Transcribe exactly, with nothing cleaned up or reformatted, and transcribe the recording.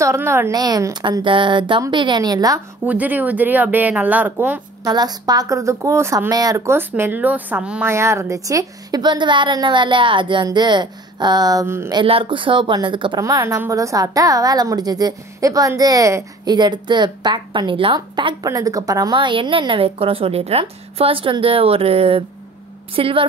திறந்த உடனே அந்த தம் பிரியாணி எல்லாம் உதிரி உதிரி அப்படியே நல்லாயிருக்கும். நல்லா பார்க்குறதுக்கும் செம்மையாக இருக்கும், ஸ்மெல்லும் செம்மையாக இருந்துச்சு. இப்போ வந்து வேறு என்ன வேலை, அது வந்து எல்லாருக்கும் சர்வ் பண்ணதுக்கப்புறமா நம்மளும் சாப்பிட்டா வேலை முடிஞ்சது. இப்போ வந்து இதை எடுத்து பேக் பண்ணிடலாம். பேக் பண்ணதுக்கப்புறமா என்னென்ன வைக்கிறோம் சொல்லிடுறேன். ஃபர்ஸ்ட் வந்து ஒரு சில்வர்